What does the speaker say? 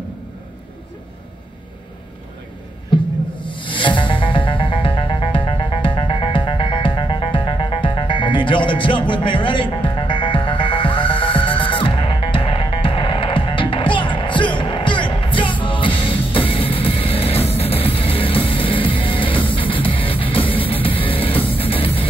I need y'all to jump with me. Ready? 1, 2, 3, jump!